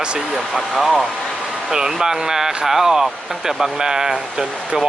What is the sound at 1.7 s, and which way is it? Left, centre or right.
Speech, centre.